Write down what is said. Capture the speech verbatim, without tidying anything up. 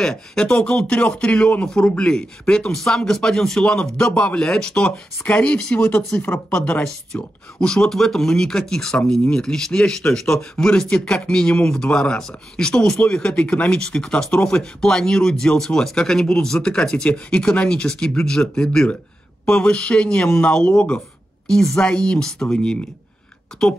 Это около трёх триллионов рублей. При этом сам господин Силуанов добавляет, что, скорее всего, эта цифра подрастет. Уж вот в этом, ну, никаких сомнений нет. Лично я считаю, что вырастет как минимум в два раза. И что в условиях этой экономической катастрофы планирует делать власть? Как они будут затыкать эти экономические бюджетные дыры? Повышением налогов и заимствованиями. Кто